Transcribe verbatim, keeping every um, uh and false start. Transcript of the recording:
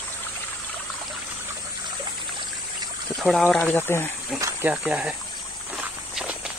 तो थोड़ा और आगे जाते हैं, क्या क्या है।